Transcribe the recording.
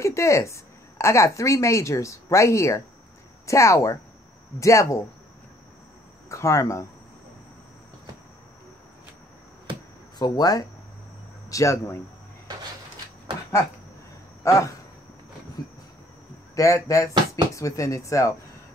At this. I got three majors right here. Tower, Devil, Karma. For what? Juggling. That speaks within itself.